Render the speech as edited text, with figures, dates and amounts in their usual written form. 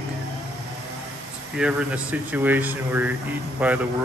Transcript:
So if you're ever in a situation where you're eaten by the